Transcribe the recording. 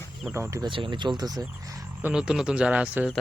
মোটামুটি বেচাকেনি চলতেছে। তো নতুন নতুন যারা আছে।